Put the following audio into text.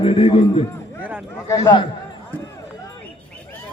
రెడీగా ఉంది. Okay sir.